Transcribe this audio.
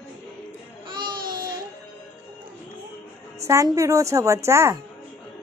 सानवी रो छ बच्चा।